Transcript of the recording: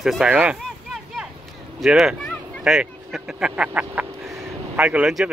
Xais xais na. Ntsia, hey. Hais kom lawv ntsia.